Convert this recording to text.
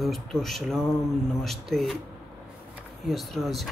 दोस्तों सलाम नमस्ते। यशराज।